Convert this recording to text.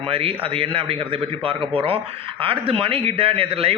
மாதிரி அது என்ன அப்படிங்கிறத பற்றி பார்க்க போகிறோம். அடுத்து மணிக்கிட்ட நேற்று லைவ்.